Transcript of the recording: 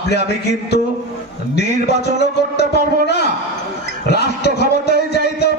আমি কিন্তু নির্বাচনও করতে পারবো না, রাষ্ট্র ক্ষমতায় যাইতে।